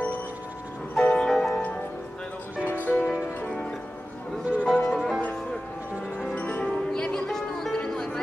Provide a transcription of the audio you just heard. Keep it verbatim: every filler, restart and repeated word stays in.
Ia vină și tu între noi.